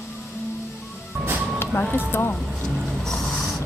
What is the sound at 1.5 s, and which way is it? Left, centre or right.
Vehicle, left.